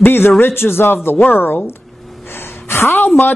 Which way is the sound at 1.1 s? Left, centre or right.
Left.